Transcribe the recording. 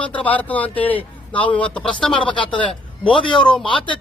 ಭಾರತನ ಅಂತೇಳಿ ನಾವು ಇವತ್ತು ಪ್ರಶ್ನೆ ಮಾಡಬೇಕಾಗ್ತದೆ. ಮೋದಿಯವರು ಮಾತೆ.